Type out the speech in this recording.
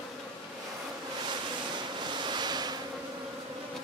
(no speech)